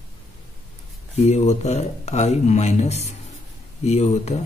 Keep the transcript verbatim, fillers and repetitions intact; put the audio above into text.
ये होता है आई माइनस, ये होता है।